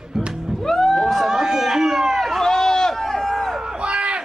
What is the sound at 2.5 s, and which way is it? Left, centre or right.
Run, left.